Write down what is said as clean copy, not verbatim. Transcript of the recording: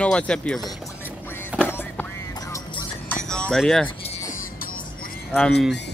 Know what's up here, bro. But yeah.